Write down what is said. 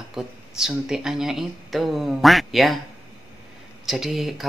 Takut suntikannya itu ya. Jadi.